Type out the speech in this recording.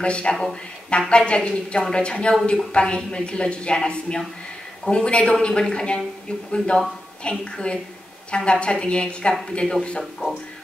것이라고 낙관적인 입장으로 전혀 우리 국방의 힘을 길러주지 않았으며 공군의 독립은커녕 육군도 탱크, 장갑차 등의 기갑부대도 없었고.